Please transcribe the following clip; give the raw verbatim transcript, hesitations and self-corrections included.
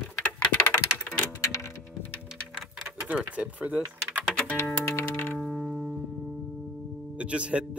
Is there a tip for this? It just hit.